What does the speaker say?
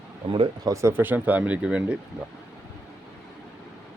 നമ്മുടെ house of fashion ഫാമിലിക്ക് വേണ്ടി ഇതാ.